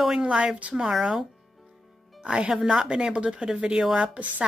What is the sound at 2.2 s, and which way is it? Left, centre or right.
A woman's voice, centre.